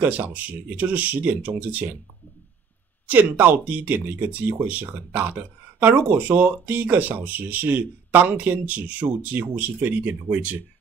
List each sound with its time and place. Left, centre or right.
0.0 s speech: right
3.1 s speech: right